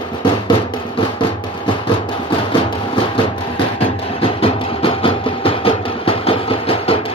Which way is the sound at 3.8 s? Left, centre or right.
Left.